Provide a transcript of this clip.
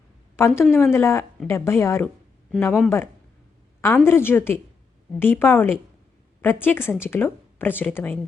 1976 November Andhra Jyothi Deepavali ప్రత్యేక సంచికలో ప్రచురితమైంది.